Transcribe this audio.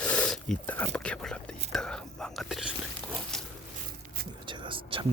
이따가 한번 캐볼랍니다. 이따가 망가뜨릴 수도 있고. 제가 참.